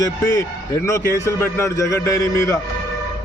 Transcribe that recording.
చెప్పి ఎన్నో కేసులు పెట్టినాడు జగత్ డైరీ మీద.